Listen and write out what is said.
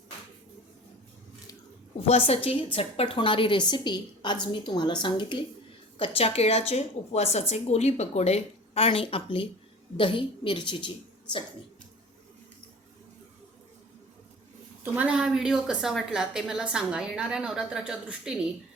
उपवासाची झटपट होणारी रेसिपी आज मी तुम्हाला सांगितली. कच्च्या केळाचे उपवासाचे गोली पकोडे आणि आपली दही मिरचीची चटणी. तुम्हाला हा व्हिडिओ कसा वाटला ते मला सांगा. येणाऱ्या नवरात्राच्या दृष्टीने.